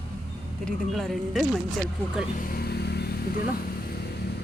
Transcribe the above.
தெரியுதுங்களா? ரெண்டு மஞ்சள் பூக்கள். இதெல்லாம்.